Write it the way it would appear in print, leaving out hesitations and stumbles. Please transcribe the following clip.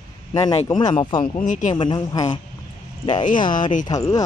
Nơi này cũng là một phần của nghĩa trang Bình Hưng Hòa. Để đi thử.